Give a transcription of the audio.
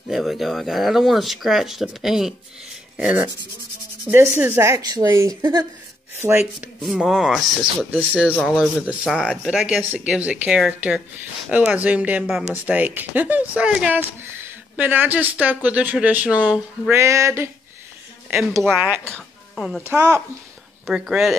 There we go. I got it. I don't want to scratch the paint. And this is actually flaked moss is what this is all over the side. But I guess it gives it character. Oh, I zoomed in by mistake. Sorry, guys. But I just stuck with the traditional red and black on the top. Brick red.